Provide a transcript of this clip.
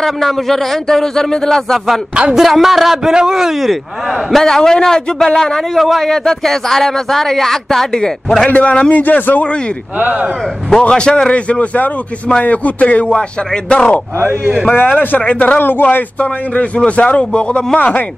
Rabnaa musharaxiinta inuusan mid la safan. Cabdiraxmaan Raabina wuxuu yidhi madaxweynaha Jubbaland aniga waaye dadka iscaleema saaraya cagta ha dhigeen. War xildhibaan Amiin Jeesow wuxuu yidhi booqashada ra'iisul wasaaruhu Kismaayo ku tegey waa sharci darro. Magaalo sharci darro lagu haystona in ra'iisul wasaaruhu booqdo ma ahayn.